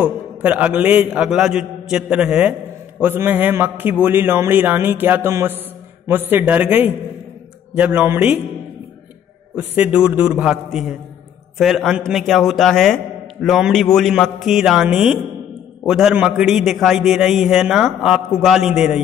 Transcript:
फिर अगला जो चित्र है उसमें है मक्खी बोली लोमड़ी रानी क्या तुम मुझसे डर गई, जब लोमड़ी उससे दूर दूर भागती है। फिर अंत में क्या होता है, लोमड़ी बोली मक्खी रानी उधर मकड़ी दिखाई दे रही है ना, आपको गाली दे रही।